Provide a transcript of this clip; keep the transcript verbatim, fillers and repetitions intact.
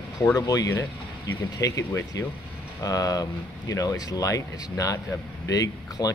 Portable unit. You can take it with you. Um, you know, it's light. It's not a big clunky.